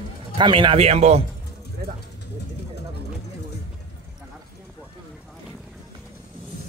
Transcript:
Camina bien, vos.